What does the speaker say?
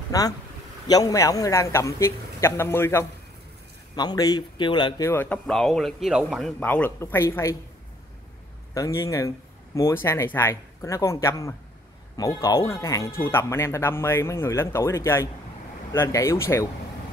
Nó giống mấy ổng đang cầm chiếc 150 không, mà ổng đi kêu là tốc độ là chế độ mạnh bạo lực nó phay phay. Tự nhiên rồi mua cái xe này xài nó có 100 mà mẫu cổ nó, cái hàng sưu tầm anh em ta đam mê, mấy người lớn tuổi đi chơi lên chạy yếu xìu.